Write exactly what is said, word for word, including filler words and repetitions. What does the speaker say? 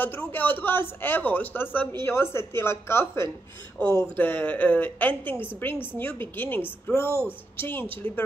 Druge od vas, evo šta sam i osetila kafen ovde. Uh, endings brings new beginnings, growth, change, liberation.